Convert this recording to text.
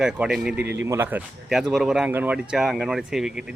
गायकवाड यांनी दिलेली मुलाखत, त्याचबरोबर अंगणवाडीच्या अंगणवाडी सेविकेने.